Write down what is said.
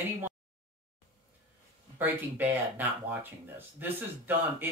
Anyone Breaking Bad not watching this. This is done.